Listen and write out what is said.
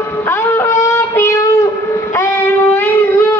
الرافع المعز.